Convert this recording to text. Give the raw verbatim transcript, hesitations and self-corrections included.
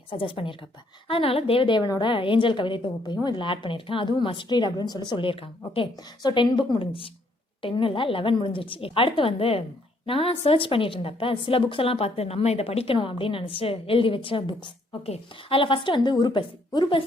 Suggest பண்ணியிருக்கப்ப. அதனால் தேவதேவனோட angel கவிதை தொகுப்பையும் இதில் ஆட் பண்ணியிருக்கேன். அதுவும் மஸ்ட் ரீட் அப்படின்னு சொல்லி சொல்லியிருக்காங்க. Okay, so ten book முடிஞ்சிச்சு. டென் இல்லை, லெவன் முடிஞ்சிருச்சு. அடுத்து வந்து நான் சர்ச் பண்ணிட்டு இருந்தப்ப சில புக்ஸ் எல்லாம் பார்த்து நம்ம இதை படிக்கணும் அப்படின்னு நினச்சி எழுதி வச்ச புக்ஸ். ஓகே, அதில் ஃபஸ்ட்டு வந்து உருப்பசி. உருப்பசி.